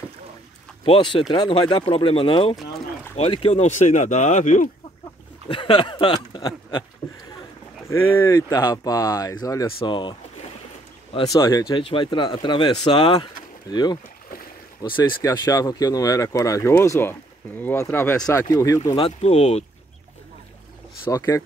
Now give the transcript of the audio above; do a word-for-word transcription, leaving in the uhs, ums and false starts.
Posso entrar? Não vai dar problema não. Não, não. Olha que eu não sei nadar, viu? Eita, rapaz, olha só. Olha só, gente, a gente vai atravessar, viu? Vocês que achavam que eu não era corajoso, ó. Eu vou atravessar aqui o rio de um lado pro outro. Só que é